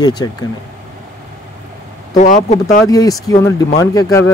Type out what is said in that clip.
ये चेक करें। तो आपको बता दिया इसकी ओनर डिमांड क्या कर रहा है।